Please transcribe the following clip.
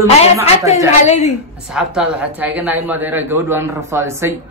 Ay, asxaabteeda maxaa leedihin? Asxaabtaada waxaa taaganahay in madeera gabadh waana rafaadisay.